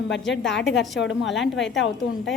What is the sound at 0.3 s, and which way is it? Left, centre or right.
A woman's voice, centre.